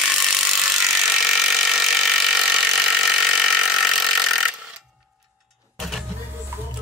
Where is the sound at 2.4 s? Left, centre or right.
Centre.